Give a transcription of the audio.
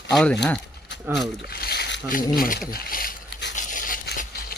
ಅವ್ರದೇನಾ? ಹಾಂ, ಹೌದು. ಏನು ಮಾಡೋದು?